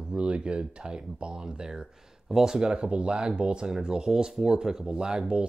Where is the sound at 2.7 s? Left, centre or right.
Right.